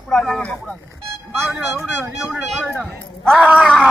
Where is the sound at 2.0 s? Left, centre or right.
Centre.